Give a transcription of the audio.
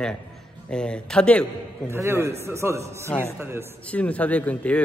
タデウ君ですね。タデウ、そうです。清水タデウです。清水タデウ君っていう。